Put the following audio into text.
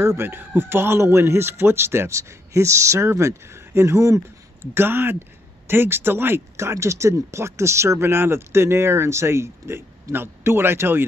Servant who follow in his footsteps, his servant in whom God takes delight. God just didn't pluck the servant out of thin air and say, now do what I tell you.